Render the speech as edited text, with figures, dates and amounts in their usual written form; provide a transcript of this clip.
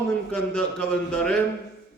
Календарем.